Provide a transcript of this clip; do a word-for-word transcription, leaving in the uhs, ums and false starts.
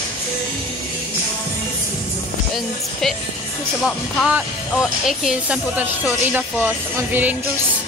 And Pit Saint Martin Park, or aka Simple Digital Arena for St Mirren Rangers.